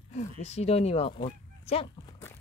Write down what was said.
後ろにはおっちゃん。